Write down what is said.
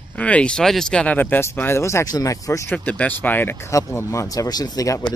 Alrighty, so I just got out of Best Buy. That was actually my first trip to Best Buy in a couple of months, ever since they got rid of